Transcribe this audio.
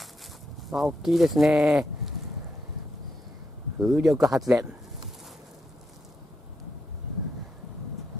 まあ、大きいですね。風力発電。